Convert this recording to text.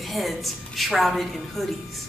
Heads shrouded in hoodies.